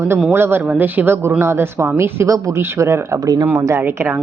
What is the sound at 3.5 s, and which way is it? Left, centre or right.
Speech, right.